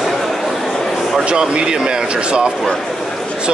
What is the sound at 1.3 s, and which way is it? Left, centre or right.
Speech, right.